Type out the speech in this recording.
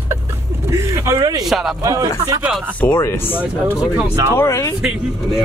Are we ready? Shut up. Wait, wait, seatbelts. Notorious. Guys, I also can't Tori.